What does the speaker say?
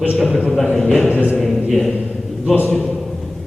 Точка прикладання є для змін, є. Досвід.